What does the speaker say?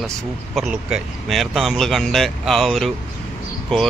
നല്ല സൂപ്പർ ലുക്കായി. നേരത്തെ നമ്മൾ കണ്ട ആ ഒരു